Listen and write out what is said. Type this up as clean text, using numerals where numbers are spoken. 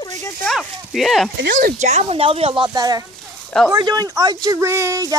Pretty good throw. Yeah. If it was a javelin, that would be a lot better. Oh. We're doing archery.